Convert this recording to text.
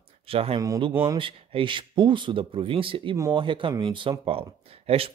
Já Raimundo Gomes é expulso da província e morre a caminho de São Paulo. Esta